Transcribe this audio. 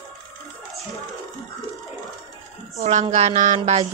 Langganan baju.